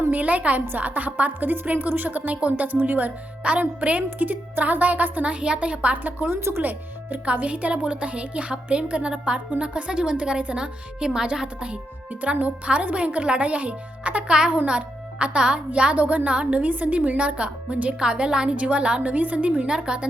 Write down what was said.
मेलाय कायमचा. आता हा पार्थ कधीच प्रेम करू शकत नाही कोणत्याच मुलीवर, कारण प्रेम किती त्रासदायक असतं ना हे आता ह्या पार्थला कळून चुकलंय. तर काव्यही त्याला बोलत आहे की हा प्रेम करणारा पार्थ पुन्हा कसा जिवंत करायचा ना हे माझ्या हातात आहे. मित्रांनो, फारच भयंकर लढाई आहे. आता काय होणार? आता या दोघांना नवीन संधी मिळणार का? म्हणजे काव्याला आणि जीवाला नवीन संधी मिळणार का?